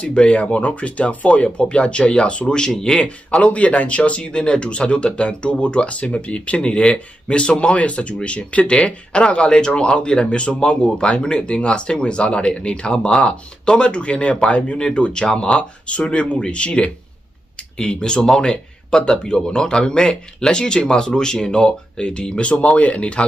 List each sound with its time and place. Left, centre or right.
0.0 s speech: left